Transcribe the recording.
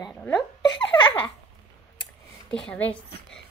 Raro, ¿no? Deja ver.